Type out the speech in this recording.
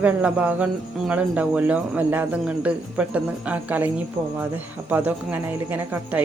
വെള്ള ഭാഗങ്ങളുണ്ടാവുമല്ലോ, വല്ലാതെ കണ്ട് പെട്ടെന്ന് കലങ്ങി പോവാതെ. അപ്പോൾ അതൊക്കെ ഇങ്ങനെ അതിലിങ്ങനെ കട്ടായി.